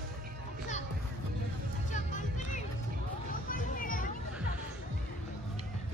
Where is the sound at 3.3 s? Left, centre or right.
Left.